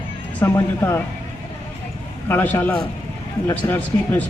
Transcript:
సంబంధిత కళాశాల లెక్చరర్స్కి, ప్రిన్సిపల్.